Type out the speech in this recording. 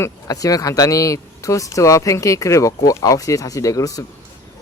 아침은 간단히 토스트와 팬케이크를 먹고 9시에 다시 네그로스.